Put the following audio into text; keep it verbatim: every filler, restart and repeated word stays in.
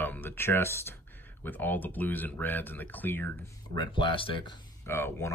Um, the chest with all the blues and reds and the clear red plastic, uh, one.